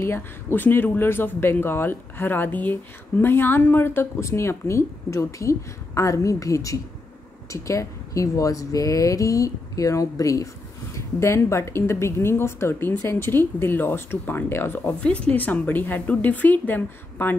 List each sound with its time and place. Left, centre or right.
0.0 s speech: left
11.0 s speech: left
15.0 s a woman's voice: centre